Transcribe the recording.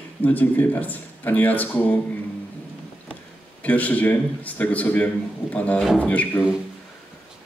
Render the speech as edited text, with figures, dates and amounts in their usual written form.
No dziękuję bardzo. Panie Jacku, pierwszy dzień, z tego co wiem, u Pana również był.